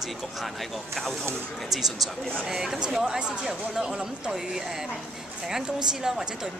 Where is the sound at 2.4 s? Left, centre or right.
Centre.